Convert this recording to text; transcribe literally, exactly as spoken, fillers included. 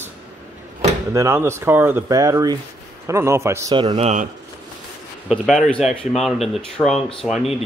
And then on this car, the battery, I don't know if I said or not, but the battery's actually mounted in the trunk, so I need to